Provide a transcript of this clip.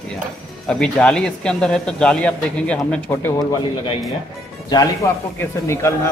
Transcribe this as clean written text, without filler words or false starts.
अभी जाली इसके अंदर है तो जाली आप देखेंगे हमने छोटे होल वाली लगाई है। जाली को आपको कैसे निकालना है।